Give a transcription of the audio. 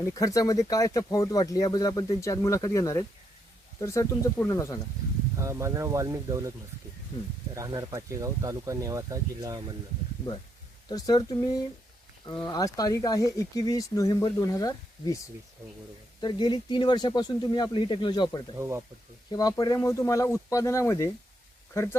आणि खर्चामध्ये काय तफावत वाटली याबद्दल आपण त्यांची आज मुलाखत घेणार आहेत. तर सर, तुमचं पूर्ण नाव सांगा. माझं नाव वाल्मिक दौलत म्हस्के, राहणार पाचेगाव, तालुका नेवासा, जिल्हा अहमदनगर. बरं, तर सर तुम्ही आज तारीख आहे 21 नोव्हेंबर 2020. 20, हो बरोबर. तर गेली 3 वर्षापासून तुम्ही आपली ही टेक्नॉलॉजी वापरताय. हो, वापरतो. हे वापरल्यामुळे तुम्हाला उत्पादनामध्ये खर्च